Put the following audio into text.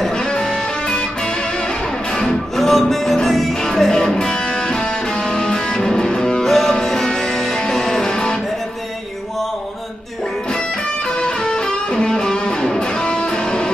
Love me, leave me. Love me, leave me. Anything you wanna do.